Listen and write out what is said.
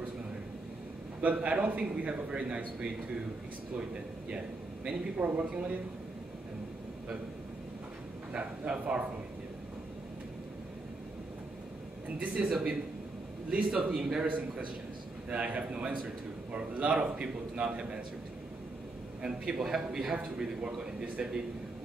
Learning. But I don't think we have a very nice way to exploit that yet. Many people are working on it, but not far from it yet. And this is a bit list of the embarrassing questions that I have no answer to, or a lot of people do not have answer to. And we have to really work on it. Is that